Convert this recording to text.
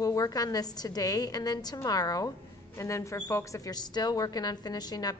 We'll work on this today and then tomorrow. And then for folks, if you're still working on finishing up